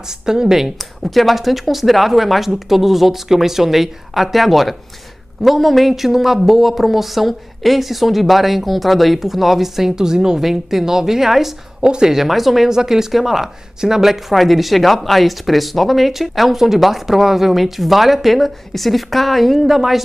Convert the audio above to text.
também, o que é bastante considerável, é mais do que todos os outros que eu mencionei até agora. Normalmente, numa boa promoção, esse soundbar é encontrado aí por R$ 999, ou seja, é mais ou menos aquele esquema lá. Se na Black Friday ele chegar a este preço novamente, é um soundbar que provavelmente vale a pena, e se ele ficar ainda mais